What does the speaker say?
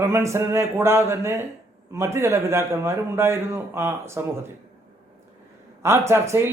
ക്ലെമൻസിനെ കൂടാതെ തന്നെ മറ്റു ചില പിതാക്കന്മാരും ഉണ്ടായിരുന്നു ആ സമൂഹത്തിൽ. ആ ചർച്ചയിൽ